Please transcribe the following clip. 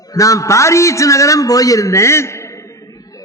நான் பாரிஸ் நகரம் போயிருந்தேன்.